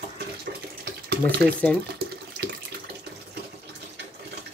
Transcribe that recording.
Message sent.